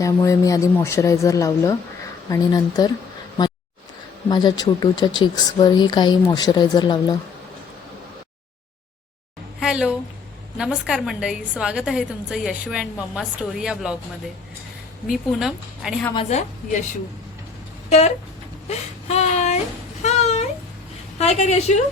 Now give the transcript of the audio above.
त्यामुळे मी आधी मॉइश्चरायझर लावलं आणि नंतर माझ्या छोटूच्या चिक्सवरही काही मॉइश्चरायझर लावलं. हॅलो, नमस्कार मंडळी, स्वागत आहे तुमचं यशू and mamma story या ब्लॉगमध्ये. मी पूनम आणि हा माझा यशू. तर हाय हाय हाय कर यशू.